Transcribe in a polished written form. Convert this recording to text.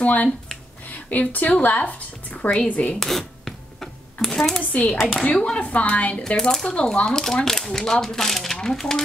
One. We have two left. It's crazy. I'm trying to see. I do want to find, there's also the llamacorns. I'd love to find a llamacorn.